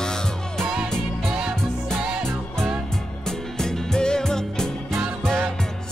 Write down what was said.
And he never said a word. He never,